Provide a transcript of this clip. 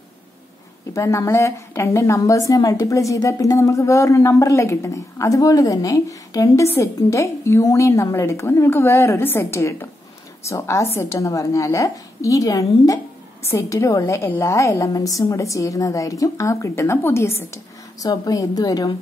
ഇപ്പം നമ്മൾ രണ്ട് നമ്പേഴ്സിനെ മൾട്ടിപ്ലൈ ചെയ്താൽ പിന്നെ നമുക്ക് വേറൊരു നമ്പറിലേക്ക് കിട്ടുന്നത്. അതുപോലെ തന്നെ രണ്ട് സെറ്റിന്റെ യൂണിയൻ നമ്മൾ എടുക്കുമ്പോൾ നമുക്ക് വേറൊരു സെറ്റ് കിട്ടും. സോ ആ സെറ്റ് എന്ന് പറഞ്ഞാൽ ഈ രണ്ട് സെറ്റിലുമുള്ള എല്ലാ എലമെന്റ്സും കൂടെ ചേരുന്നതായിരിക്കും ആ കിട്ടുന്ന പുതിയ സെറ്റ്. സോ അപ്പൊ എന്ത് വരും?